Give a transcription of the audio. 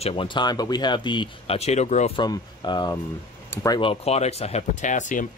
At one time, but we have the Chaeto Grow from Brightwell Aquatics. I have potassium.